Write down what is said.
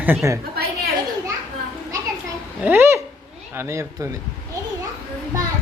అని చెప్తుంది.